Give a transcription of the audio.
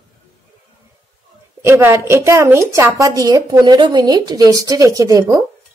এবার এটা আমি চাপা দিয়ে 15 মিনিট রেস্টে রেখে দেব।